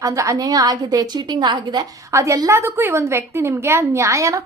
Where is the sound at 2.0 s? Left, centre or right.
Right.